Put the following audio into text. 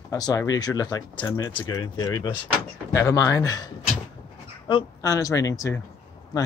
Sorry, I really should have left like 10 minutes ago in theory, but never mind. Oh, and it's raining too.